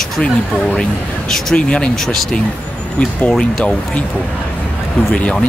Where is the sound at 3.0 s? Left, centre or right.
Centre.